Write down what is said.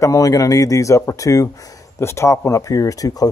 I'm only going to need these upper two. This top one up here is too close.